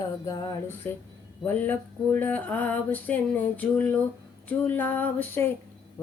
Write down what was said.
લગાડશે. વલ્લભ કુળ આવશે ને ઝૂલો ઝુલાવશે.